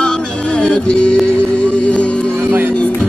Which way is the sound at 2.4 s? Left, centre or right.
Right.